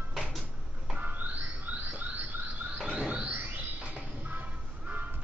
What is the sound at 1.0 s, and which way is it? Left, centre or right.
Music, right.